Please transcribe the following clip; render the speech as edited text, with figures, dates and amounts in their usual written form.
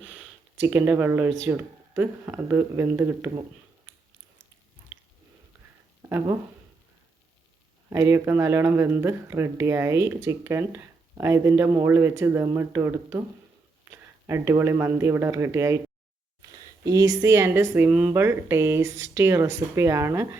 ചിക്കന്റെ വെള്ളം ഒഴിച്ച് കൊടുത്ത് അത് വെന്ത് കിട്ടുമ്പോൾ. അപ്പോൾ അരിയൊക്കെ നല്ലോണം വെന്ത് റെഡിയായി. ചിക്കൻ ഇതിന്റെ മുകളിൽ വെച്ച് ദമ്മിട്ട് കൊടുത്തു. അടിപൊളി മന്തി ഇവിടെ റെഡിയായി. Easy and simple tasty റെസിപ്പിയാണ്.